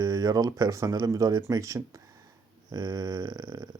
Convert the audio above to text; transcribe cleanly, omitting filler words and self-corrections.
Yaralı personele müdahale etmek için.